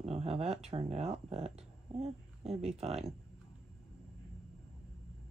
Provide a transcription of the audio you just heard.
Don't know how that turned out, but yeah, it'll be fine.